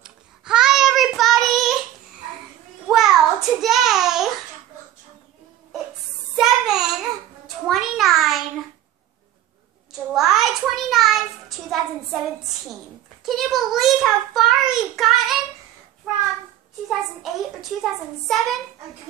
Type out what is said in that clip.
Hi, everybody. Well, today it's 7/29, July 29th, 2017. Can you believe how far we've gotten from 2008 or 2007?